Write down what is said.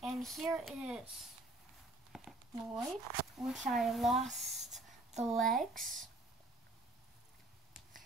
And here is Lloyd, which I lost the legs.